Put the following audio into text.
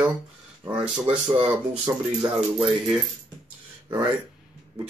All right, so let's move some of these out of the way here. All right.